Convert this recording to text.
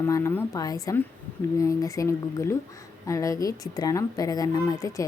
పరమాన్నము, పాయసం, ఇంకా శనగగుగ్గులు, అలాగే చిత్రాన్నం, పెరగన్నం అయితే.